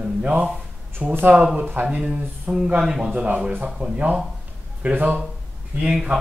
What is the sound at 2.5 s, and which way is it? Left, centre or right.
Speech, centre.